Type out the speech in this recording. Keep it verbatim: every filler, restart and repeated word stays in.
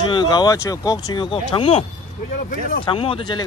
गावा चे कोक चुंगे को ठंगमो ठंगमो तो चलेगा।